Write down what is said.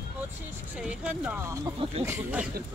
Hat sie's gesehen? Nein.